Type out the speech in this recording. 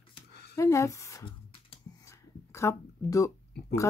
Le 9. Crapaudo.